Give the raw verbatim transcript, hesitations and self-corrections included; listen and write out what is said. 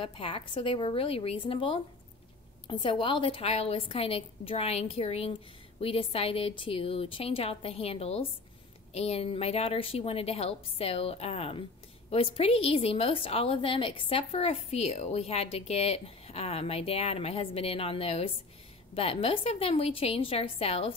A pack, so they were really reasonable. And so while the tile was kind of dry and curing, we decided to change out the handles. And my daughter, she wanted to help, so um, it was pretty easy. Most all of them except for a few. We had to get uh, my dad and my husband in on those, but most of them we changed ourselves.